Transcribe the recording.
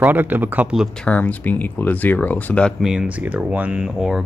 Product of a couple of terms being equal to 0. So that means either 1 or